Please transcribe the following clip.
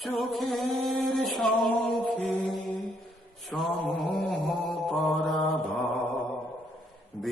চোখের সম্মুখে সমূহ পরাভব।